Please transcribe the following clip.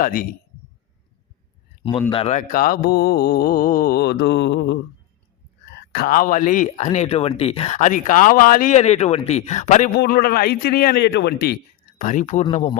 అది ముందర కాబోదు. కావాలి అనేటువంటి, అది కావాలి అనేటువంటి, పరిపూర్ణుడను అయితిని అనేటువంటి పరిపూర్ణము.